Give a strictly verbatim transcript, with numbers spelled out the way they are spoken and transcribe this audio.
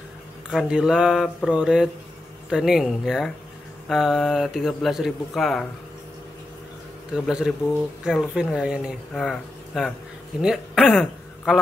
Candela Pro Red Tanning ya, uh, tiga belas ribu K, tiga belas ribu Kelvin kayaknya nih. Nah, nah ini kalau